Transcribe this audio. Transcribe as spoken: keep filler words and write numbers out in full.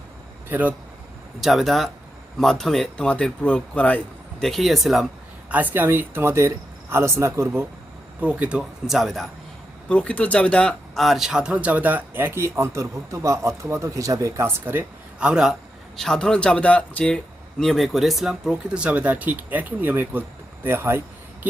ফেরত জাবেদা মাধ্যমে তোমাদের প্রয়োগ করায় দেখিয়েছিলাম। আজকে আমি তোমাদের আলোচনা করব প্রকৃত জাবেদা। প্রকৃত জাবেদা আর সাধারণ জাবেদা একই অন্তর্ভুক্ত বা অর্থবোধক হিসাবে কাজ করে। আমরা সাধারণ জাবেদা যে নিয়মে করেছিলাম, প্রকৃত জাবেদা ঠিক একই নিয়মে করতে হয়।